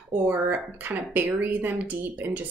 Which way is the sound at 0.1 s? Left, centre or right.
Right.